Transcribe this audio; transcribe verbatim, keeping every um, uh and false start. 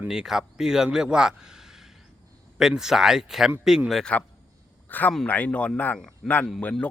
นี้ครับ พี่เฮืองเรียกว่า เป็นสายแคมปิ้งเลยครับ ค่ำไหนนอนนั่ง นั่นเหมือนนก